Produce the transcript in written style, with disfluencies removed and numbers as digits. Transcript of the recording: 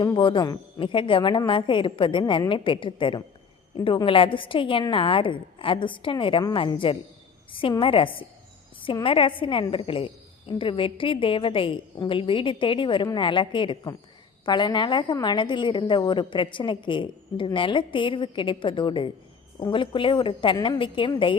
போதும் மிக கவனமாக இருப்பது நன்மை பெற்றுத்தரும். இன்று உங்கள் அதிர்ஷ்ட எண் 6, அதிர்ஷ்ட நிறம் மஞ்சள். சிம்மராசி. சிம்மராசி நண்பர்களே, இன்று வெற்றி தேவதை உங்கள் வீடு தேடி வரும் நாளாக இருக்கும். பல நாளாக மனதில் இருந்த ஒரு பிரச்சனைக்கு இன்று நல்ல தீர்வு கிடைப்பதோடு உங்களுக்குள்ளே ஒரு தன்னம்பிக்கையும் தைரியம்.